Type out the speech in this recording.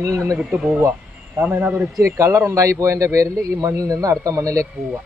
നിന്ന് വിട്ടു പോവുക. കാരണം ഇതിനകത്തൊരു ഇച്ചിരി കളർ ഉണ്ടായി പോയതിന്റെ പേരിൽ ഈ മണ്ണിൽ നിന്ന് അടുത്ത മണ്ണിലേക്ക് പോവുക.